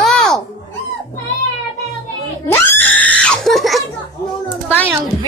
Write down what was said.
No! No! Fine.